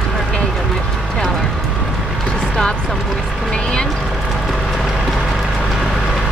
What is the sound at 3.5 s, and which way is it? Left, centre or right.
Vehicle, centre.